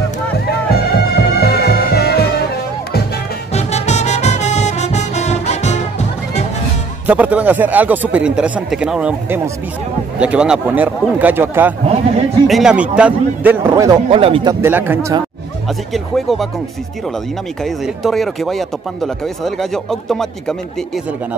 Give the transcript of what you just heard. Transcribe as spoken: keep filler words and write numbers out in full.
Esta parte van a hacer algo súper interesante que no hemos visto, ya que van a poner un gallo acá en la mitad del ruedo o la mitad de la cancha. Así que el juego va a consistir, o la dinámica es el torero que vaya topando la cabeza del gallo automáticamente es el ganador.